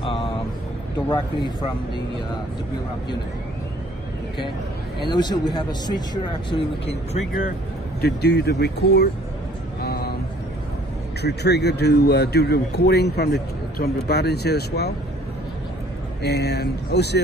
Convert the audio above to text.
Directly from the build-up unit. Okay, and also we have a switch here. Actually, we can trigger to do the record, to trigger to do the recording from the buttons here as well. And also